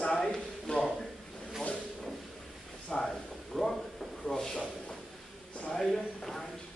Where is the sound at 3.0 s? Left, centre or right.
Centre.